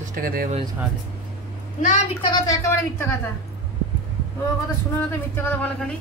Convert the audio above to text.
টাকা দেবে বলে সারাদিন। না, মিথ্যা কথা, একেবারে মিথ্যা কথা। ও কথা শুনো না তো, মিথ্যা কথা বলে খালি।